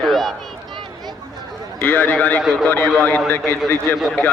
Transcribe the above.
या ठिकाणी कोकण युवा हिंद केसरीचे मुख्य.